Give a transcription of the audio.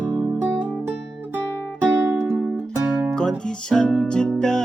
ก่อนที่ฉันจะได้